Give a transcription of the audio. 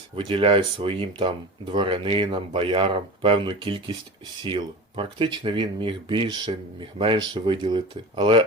Виділяє своїм там дворянинам, боярам певну кількість сіл. Практично він міг більше, міг менше виділити, але